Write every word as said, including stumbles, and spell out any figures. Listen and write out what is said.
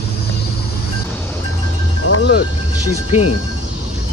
Oh, look, she's peeing.